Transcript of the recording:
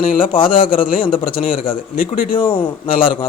இல்லை, பாதுகாக்கிறதுலையும் எந்த பிரச்சனையும் இருக்காது. லிக்விடிட்டியும் நல்லாயிருக்கும்.